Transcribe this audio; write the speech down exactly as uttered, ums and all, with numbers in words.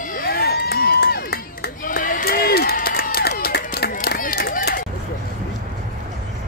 Yeah. Let's go, Maggie.